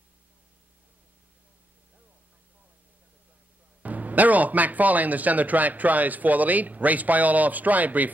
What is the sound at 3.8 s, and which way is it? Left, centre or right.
Speech, right.